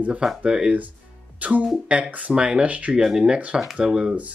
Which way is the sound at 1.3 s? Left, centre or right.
Right.